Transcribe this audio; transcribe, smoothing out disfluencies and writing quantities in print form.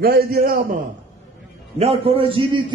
Nga Edi Rama, narkoregjimi.